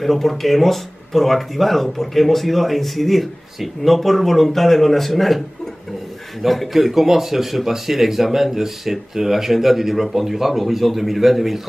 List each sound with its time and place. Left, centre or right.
0.0 s speech: centre
6.4 s speech: centre